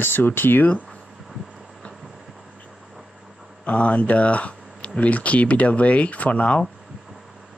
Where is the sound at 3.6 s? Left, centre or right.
Left.